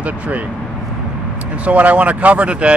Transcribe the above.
The tree. And so what I want to cover today